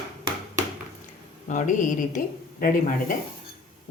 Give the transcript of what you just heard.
ನೋಡಿ, ಈ ರೀತಿ ರೆಡಿ ಮಾಡಿದೆ.